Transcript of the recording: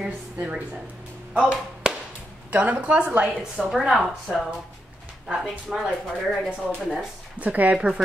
Here's the reason. Oh, don't have a closet light. It's still burnt out, so that makes my life harder. I guess I'll open this. It's okay, I prefer.